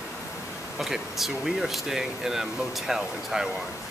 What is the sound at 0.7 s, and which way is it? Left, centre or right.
Speech, centre.